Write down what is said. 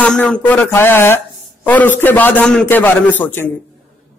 हमने उनको रखाया है और उसके बाद हम इनके बारे में सोचेंगे।